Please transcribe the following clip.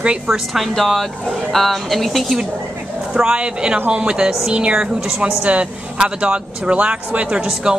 Great first-time dog, and we think he would thrive in a home with a senior who just wants to have a dog to relax with or just go